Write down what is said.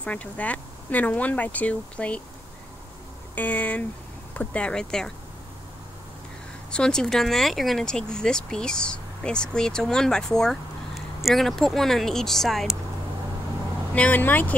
Front of that, and then a 1x2 plate, and put that right there. So once you've done that, you're going to take this piece, basically it's a 1x4, and you're going to put one on each side. Now in my case,